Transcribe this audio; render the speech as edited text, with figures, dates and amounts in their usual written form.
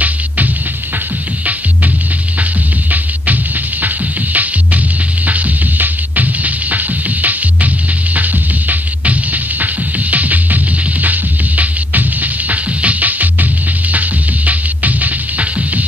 (no speech)